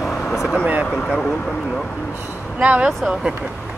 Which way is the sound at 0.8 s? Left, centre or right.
Centre.